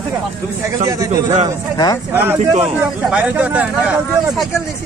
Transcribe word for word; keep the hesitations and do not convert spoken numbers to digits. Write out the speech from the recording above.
হ্যাঁ? ঠিক।